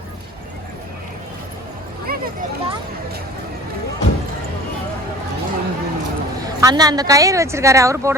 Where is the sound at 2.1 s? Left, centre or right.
Right.